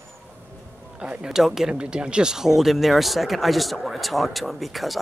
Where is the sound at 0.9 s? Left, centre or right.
Right.